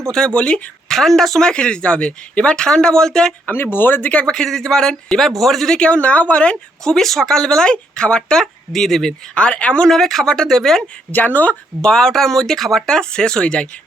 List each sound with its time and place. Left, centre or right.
0.1 s speech: centre
0.9 s speech: centre
3.4 s speech: left
4.3 s speech: centre
5.7 s speech: centre
6.8 s speech: centre
9.3 s speech: left
9.9 s speech: centre
11.1 s speech: left
11.8 s speech: centre